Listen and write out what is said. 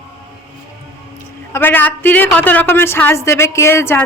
আবার রাত্রিরে কত রকমের সাজ দেবে কে জানে।